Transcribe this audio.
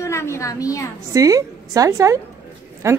Una amiga mía. ¿Sí? Sal, sal.